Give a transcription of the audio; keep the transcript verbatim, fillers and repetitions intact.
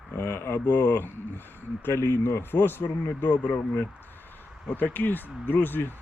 е, або калійно-фосфорними добривами. Отакі, друзі.